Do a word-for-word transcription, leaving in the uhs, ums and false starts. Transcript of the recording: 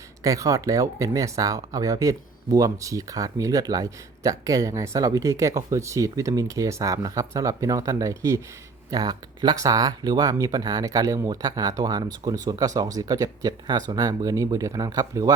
ใกล้คลอดแล้วเป็นแม่สาวอวัยวะเพศบวมฉีกขาดมีเลือดไหล จะแก้ยังไงสำหรับวิธีแก้ก็คือฉีดวิตามิน เค สาม นะครับสำหรับพี่น้องท่านใดที่อยากรักษาหรือว่ามีปัญหาในการเลี้ยงหมูทักหาโทรหานามสกุล ศูนย์ เก้า สอง สี่ เก้า เจ็ด เจ็ด ห้า ศูนย์ ห้า เบอร์นี้เบอร์เดียวเท่านั้นครับหรือว่า